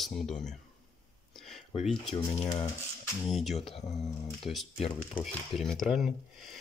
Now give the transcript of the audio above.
Доме. Вы видите, у меня не идет, то есть первый профиль периметральный.